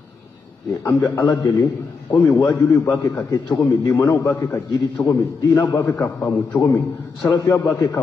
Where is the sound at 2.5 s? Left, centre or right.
Left.